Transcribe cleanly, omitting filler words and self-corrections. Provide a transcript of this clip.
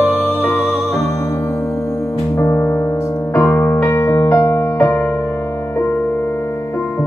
(no speech)